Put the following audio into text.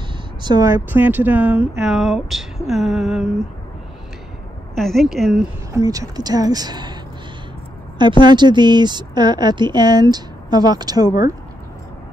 So I planted them out, I think in, let me check the tags. I planted these at the end of October.